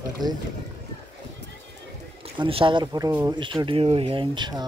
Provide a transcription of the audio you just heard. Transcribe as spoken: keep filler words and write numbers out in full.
गर्दै अनि सागर photo studio and.